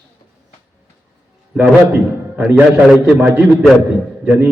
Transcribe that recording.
गावातील आणि या शाळेचे माजी विद्यार्थी ज्यांनी.